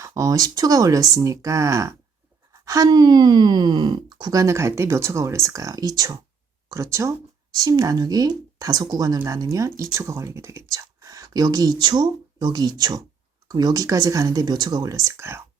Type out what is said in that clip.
10초가 걸렸으니까 한 구간을 갈 때 몇 초가 걸렸을까요? 2초. 그렇죠? 10 나누기 5구간으로 나누면 2초가 걸리게 되겠죠. 여기 2초, 여기 2초. 그럼 여기까지 가는데 몇 초가 걸렸을까요?